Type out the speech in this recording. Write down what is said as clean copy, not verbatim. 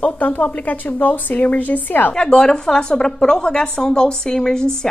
ou tanto o aplicativo do auxílio emergencial. E agora eu vou falar sobre a prorrogação do auxílio emergencial.